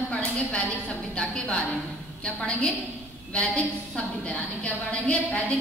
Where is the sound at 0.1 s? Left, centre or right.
Centre.